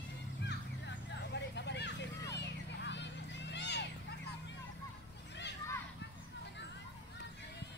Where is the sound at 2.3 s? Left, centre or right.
Left.